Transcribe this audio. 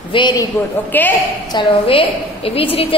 Very good. Okay, ચાલો હવે એવી જ રીતે.